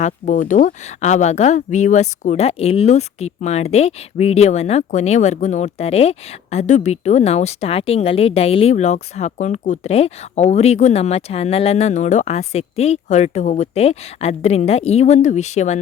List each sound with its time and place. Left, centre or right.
0.0 s speech: left